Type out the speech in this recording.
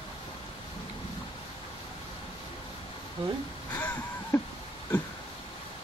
Hoi.